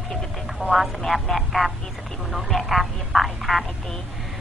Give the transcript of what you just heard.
ភាពយុត្តិធម៌សម្រាប់អ្នកការពារសិទ្ធិមនុស្សអ្នកការពារបរិស្ថានអីទេ។